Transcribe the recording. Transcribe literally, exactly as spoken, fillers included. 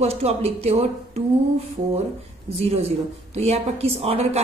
To आप लिखते हो to four zero zero. तो ये आपका किस ऑर्डर का?